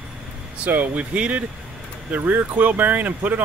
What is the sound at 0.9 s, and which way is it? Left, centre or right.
Speech, right.